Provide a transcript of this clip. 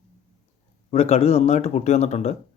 ഇവിടെ കടുക് നന്നായിട്ട് പൊട്ടി വന്നിട്ടുണ്ട്.